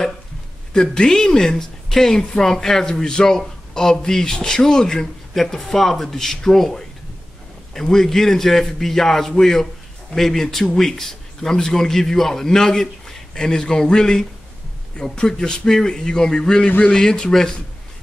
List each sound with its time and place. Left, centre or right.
0.7 s a woman's voice: centre